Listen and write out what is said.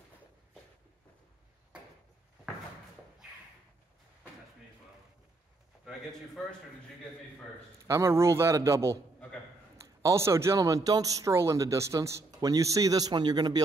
That's me as well. Did I get you first or did you get me first? I'm going to rule that a double. Okay. Also, gentlemen, don't stroll into distance. When you see this one, you're going to be